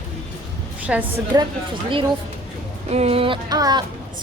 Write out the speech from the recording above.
Przez Greków, przez Lirów, a